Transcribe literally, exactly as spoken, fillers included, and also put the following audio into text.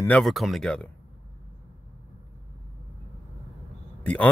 Never come together. The